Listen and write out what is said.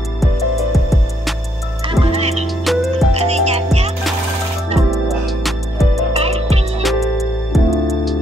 Có gì nhắn nhá.